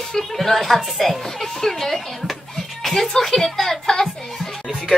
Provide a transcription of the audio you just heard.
You're not allowed to say. You know him. You're talking in third person. If you go